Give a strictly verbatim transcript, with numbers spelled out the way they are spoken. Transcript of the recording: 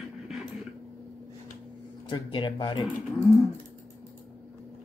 Forget about it.